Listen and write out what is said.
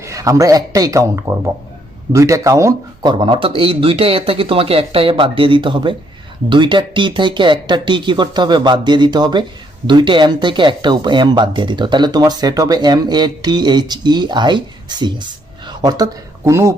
আমরা একটাই কাউন্ট করব, দুইটা কাউন্ট করবো না। অর্থাৎ এই দুইটা এ থেকে তোমাকে একটা এ বাদ দিয়ে দিতে হবে, দুইটা টি থেকে একটা টি কি করতে হবে? বাদ দিয়ে দিতে হবে, দুইটা এম থেকে একটা এম বাদ দিয়ে দিতে হবে। তাহলে তোমার সেট হবে MATHEICS। অর্থাৎ কোনো